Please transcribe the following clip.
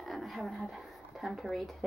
And I haven't had time to read today.